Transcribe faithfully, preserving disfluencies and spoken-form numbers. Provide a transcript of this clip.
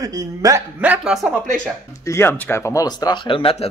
In me, metla sama pleše. Liamčka je pa malo strah, jel, metle.